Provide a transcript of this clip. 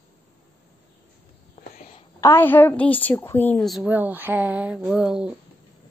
I hope these two queens will.